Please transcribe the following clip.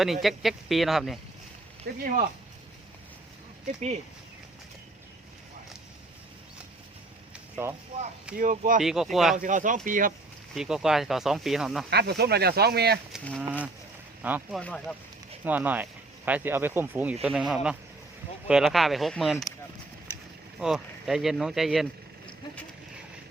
ตัวนี้เจ๊กปีนะครับนี่ เจ็ดปีพอเจ็ดปี สอง ปีกว่า ปีกว่า สิเขา2 ปีครับ ปีกว่าๆเขา2 ปีเนาะเนาะ หัดผสมแล้วเดี๋ยวสองเมีย อืมเอา ว่าหน่อยครับ งอหน่อยไปสิเอาไปคุ้มฝูงอีกตัวหนึ่งนะครับเนาะเปิดราคาไป60,000โอ้ใจเย็นหนูใจเย็น